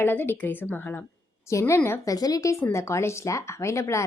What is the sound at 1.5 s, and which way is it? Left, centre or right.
Speech, left.